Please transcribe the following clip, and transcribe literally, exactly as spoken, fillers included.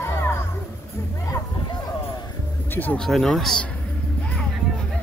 Which is also nice.